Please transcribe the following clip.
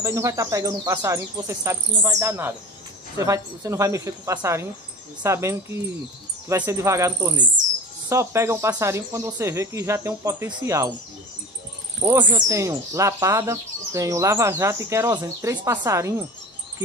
Não vai estar pegando um passarinho que você sabe que não vai dar nada. Você não vai mexer com o passarinho sabendo que vai ser devagar no torneio. Só pega um passarinho quando você vê que já tem um potencial. Hoje eu tenho lapada, tenho lava-jato e querosene. Três passarinhos.